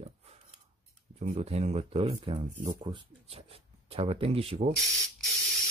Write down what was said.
정도 되는 것들 그냥 놓고 잡아 당기시고.